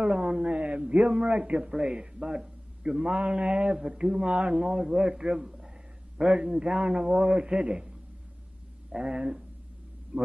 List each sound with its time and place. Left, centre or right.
0.0 s a man's voice: centre
4.6 s a man's voice: centre
9.1 s a man's voice: right